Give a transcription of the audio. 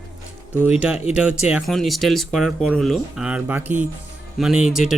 তো এটা হচ্ছে এখন স্টাইলিশ করার পর হলো, আর বাকি মানে যেটা।